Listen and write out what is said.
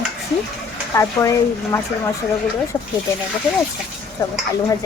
নিচ্ছি, তারপরে এই মাছের মশলাগুলো সব কেটে নেবো, ঠিক আছে? চলো আলু ভাজা।